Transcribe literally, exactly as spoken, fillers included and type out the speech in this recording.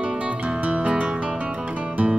(no speech)